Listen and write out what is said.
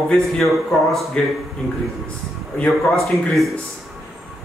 Obviously your cost increases. Your cost increases.